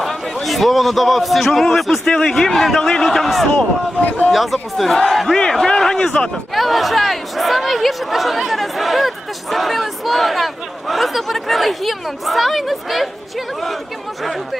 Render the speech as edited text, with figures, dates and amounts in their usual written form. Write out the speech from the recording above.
Слово надавав всім, хто Чому ви просив. пустили гімн, не дали людям слово? Я запустив. Ви організатор. Я вважаю, що саме гірше те, що вони зараз зробили, це те, що закрили слово нам, просто перекрили гімном. Це самий низький вчинок, який тільки може бути.